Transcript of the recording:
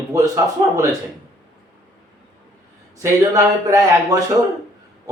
সবসময় বলেছেন। সেই জন্য আমি প্রায় এক বছর।